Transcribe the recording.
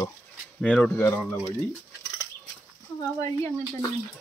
മേലോട്ട് കയറാനുള്ള വഴി. ആ വഴി അങ്ങനെ തന്നെയാണ്.